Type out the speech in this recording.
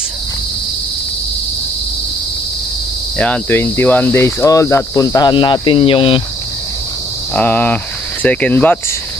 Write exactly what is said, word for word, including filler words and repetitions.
Yan, twenty-one days old. At puntahan natin yung uh, second batch.